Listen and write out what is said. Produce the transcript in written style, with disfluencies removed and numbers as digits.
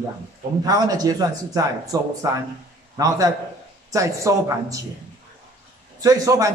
样，我们台湾的结算是在周三，然后在收盘前，所以收盘。